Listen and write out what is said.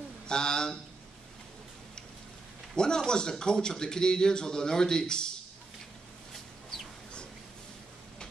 When I was the coach of the Canadiens or the Nordiques,